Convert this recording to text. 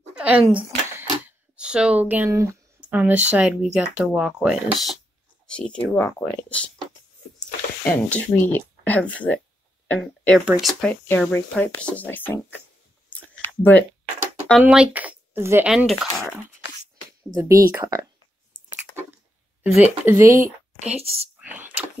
And so again, on this side we got the walkways, see-through walkways, and we have the air brake pipes, as I think. But unlike the end car, the B car, it's.